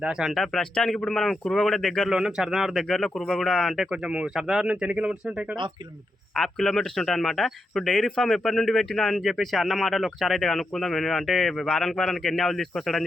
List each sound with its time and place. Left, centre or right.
0.0 s speech: centre
0.3 s a man's voice: centre
2.0 s speech: centre
2.8 s a man's voice: centre
3.8 s speech: centre
6.3 s speech: centre